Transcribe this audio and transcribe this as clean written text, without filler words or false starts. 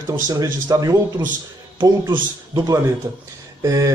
Estão sendo registrados em outros pontos do planeta.